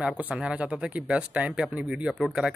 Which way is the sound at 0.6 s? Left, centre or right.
Centre.